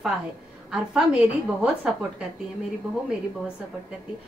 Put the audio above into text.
है। अरफा मेरी बहुत सपोर्ट करती है, मेरी बहू मेरी बहुत सपोर्ट करती है।